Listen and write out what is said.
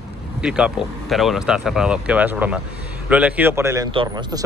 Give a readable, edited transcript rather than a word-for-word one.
Il Capo, pero bueno, está cerrado, que va, es broma. Lo he elegido por el entorno. Esto es